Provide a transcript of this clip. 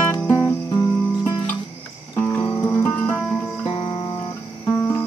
(no speech)